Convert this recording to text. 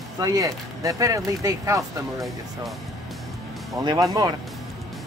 So yeah, apparently they housed them already, so only one more.